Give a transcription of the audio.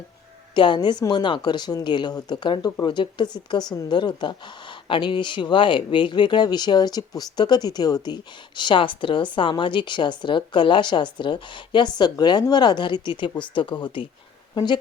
त्यानेच मन आकर्षून गेलं होतं, कारण तो प्रोजेक्टच इतका सुंदर होता. आणि शिवाय वेगवेगळ्या विषयावरची पुस्तकं तिथे होती. शास्त्र, सामाजिक शास्त्र, कलाशास्त्र या सगळ्यांवर आधारित तिथे पुस्तकं होती. म्हणजे.